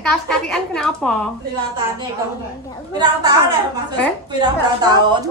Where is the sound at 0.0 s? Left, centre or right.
Centre.